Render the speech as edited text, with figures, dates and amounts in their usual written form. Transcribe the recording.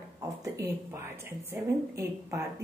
Of the 8 parts, and seventh, eighth part.